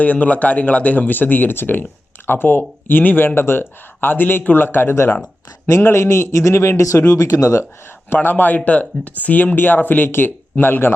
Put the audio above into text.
എന്നുള്ള കാര്യങ്ങൾ അദ്ദേഹം വിശദീകരിച്ചു കഴിഞ്ഞു. അപ്പോൾ ഇനി വേണ്ടത് അതിലേക്കുള്ള കരുതലാണ്. നിങ്ങൾ ഇനി ഇതിനു വേണ്ടി സ്വരൂപിക്കുന്നത് പണമായിട്ട് CMDRFലേക്ക് നൽകണം.